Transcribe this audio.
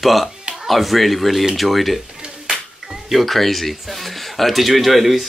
But I really, really enjoyed it. You're crazy. Did you enjoy it, Louise?